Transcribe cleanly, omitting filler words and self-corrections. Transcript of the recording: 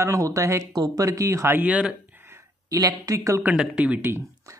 होता है कॉपर की higher electrical conductivity.